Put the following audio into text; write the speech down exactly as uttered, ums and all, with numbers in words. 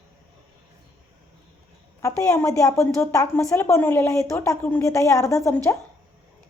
आता यामध्ये आपण जो ताक मसाला बनवलेला आहे तो टाकून घेत आहे अर्धा चमचा.